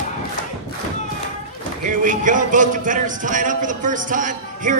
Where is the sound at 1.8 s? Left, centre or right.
Right.